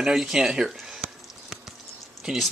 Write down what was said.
I know you can't hear. Can you